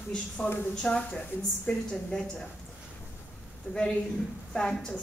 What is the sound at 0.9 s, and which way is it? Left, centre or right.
Speech, left.